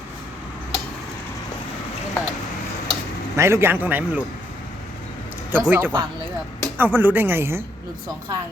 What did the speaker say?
ไม่หน่อย ไหนลูกยางตรงไหนมันหลุดจะคุยจะฟัง สองฝั่งเลยครับ เอ้ามันหลุดได้ไงฮะ หลุดสองข้าง